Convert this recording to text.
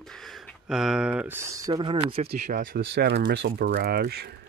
750 shots for the Saturn Missile Barrage.